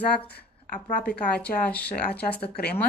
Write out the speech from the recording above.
Exact aproape ca această cremă.